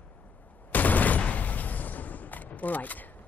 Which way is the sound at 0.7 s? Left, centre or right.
Left.